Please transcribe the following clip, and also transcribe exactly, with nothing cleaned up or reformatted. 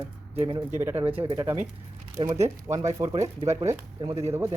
যে মেনু যে বেটারটা রয়েছে, ওই বেটারটা আমি এর মধ্যে one by four করে ডিভাইড করে এর মধ্যে দিয়ে দেবো।